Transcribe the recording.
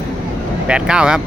89ครับ